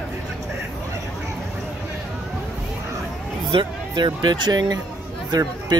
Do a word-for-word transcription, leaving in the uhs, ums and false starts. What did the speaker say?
They're, they're bitching. They're bitching.